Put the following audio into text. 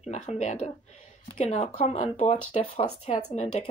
Machen werde. Genau, komm an Bord der Frostherz und entdecke